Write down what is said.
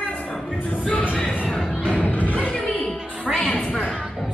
It's a zoo transfer! What do you mean, transfer?